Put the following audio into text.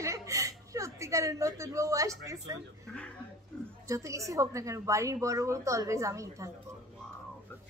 সত্যিকারের নতুন বউ আসতেছে। যত কিছু হোক না কেন, বাড়ির বড় বউ তো অলওয়েজ আমিই থাকবো।